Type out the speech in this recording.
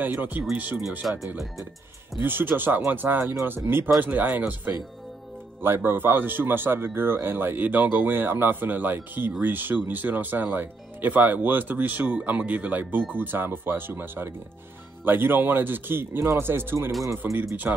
You don't keep re-shooting your shot, things like that. If you shoot your shot one time, you know what I'm saying? Me personally, I ain't gonna fake. Like, bro, if I was to shoot my shot at a girl and, like, it don't go in, I'm not finna, like, keep re-shooting. You see what I'm saying? Like, if I was to reshoot, I'm gonna give it, like, buku time before I shoot my shot again. Like, you don't want to just keep, you know what I'm saying? It's too many women for me to be trying